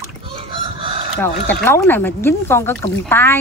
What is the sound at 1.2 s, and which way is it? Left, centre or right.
Speech, centre.